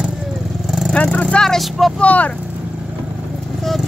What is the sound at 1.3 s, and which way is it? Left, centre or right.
Speech, left.